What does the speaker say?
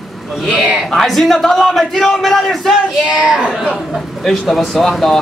عايزين نطلع ميتين ام ال search. قشطه، بس واحدة واحدة.